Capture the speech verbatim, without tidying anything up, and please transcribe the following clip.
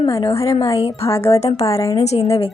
മനോഹരമായി ഭാഗവതം പാരായണം ചെയ്യുന്ന വ്യക്തി.